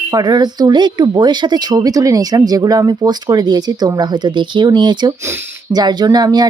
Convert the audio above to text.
ফটোটা তুলে একটু বইয়ের সাথে ছবি তুলে নিয়েছিলাম, যেগুলো আমি পোস্ট করে দিয়েছি, তোমরা হয়তো দেখেও নিয়েছো, যার জন্য আমি আর।